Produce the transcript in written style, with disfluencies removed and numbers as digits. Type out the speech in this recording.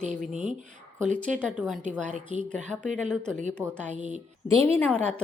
దేవిని కొలిచేటటువంటి వారికి గ్రహపీడలు తొలగిపోతాయి. దేవీ నవరాత్రులు.